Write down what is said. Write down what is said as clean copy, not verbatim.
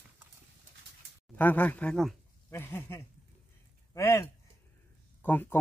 Khoan khoan khoan con. Bên. Con.